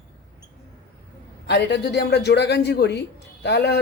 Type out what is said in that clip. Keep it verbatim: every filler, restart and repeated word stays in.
আর এটা যদি আমরা জোড়া কাঞ্জি করি তাহলে।